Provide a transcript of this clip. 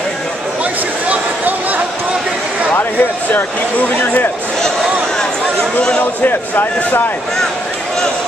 A lot of hips, Sarah. Keep moving your hips. Keep moving those hips side to side.